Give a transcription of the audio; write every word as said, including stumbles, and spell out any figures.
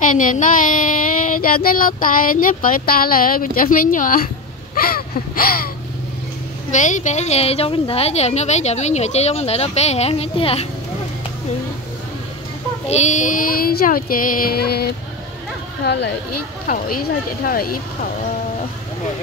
Em nè nói cho tới lâu tay nhớ bự ta là của cho mấy nhỏ. Bé bé về trong đỡ giờ nó bé cho mấy nhỏ chơi trong đỡ đó bé hả nghe chưa? Ý sao chị thôi là ít thổi, sao chị thôi là ít thổi.